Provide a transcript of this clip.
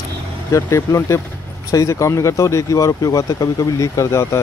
या Teflon tape सही से काम नहीं करता और एक ही बार उपयोग आता है, कभी कभी लीक कर जाता है।